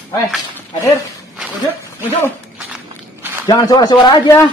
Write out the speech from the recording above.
Hadir, muncul, muncul. Jangan suara-suara aja.